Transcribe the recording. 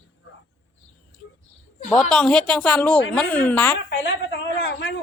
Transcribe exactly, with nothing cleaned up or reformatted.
บ่ต้องเฮ็ดจังซั่นลูกมันหนัก ไปเลยไปต้องเอาลอกมาลูก.